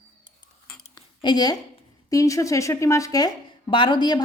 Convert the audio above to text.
এই যে 366 মাসকে 12 দিয়ে।